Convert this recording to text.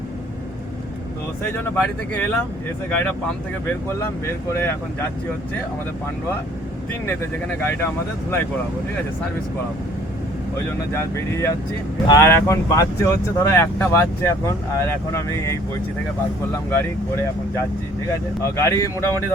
তো সেই জন্য বাড়ি থেকে এলাম, এসে গাড়িটা পাম্প থেকে বের করলাম, বের করে এখন যাচ্ছি হচ্ছে আমাদের পান্ডুয়া তিননেতে, যেখানে গাড়িটা আমাদের ধুলাই করাবো, ঠিক আছে, সার্ভিস করাবো, ওই জন্য যা বেরিয়ে যাচ্ছি। আর এখন বাজছে হচ্ছে ধরো 1টা বাজছে এখন। আর এখন আমি এই বইচি থেকে বার করলাম গাড়ি, করে এখন যাচ্ছি, ঠিক আছে। গাড়ি মোটামুটি।